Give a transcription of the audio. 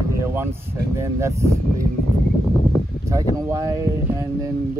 Here once, and then that's been taken away and then.